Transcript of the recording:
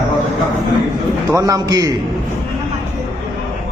তোমার নাম কি?